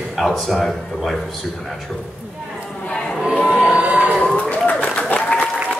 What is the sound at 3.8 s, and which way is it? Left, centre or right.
Crowd, right.